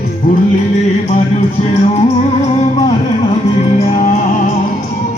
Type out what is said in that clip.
ഉള്ളിലെ മനുഷ്യനോ മരണമില്ല.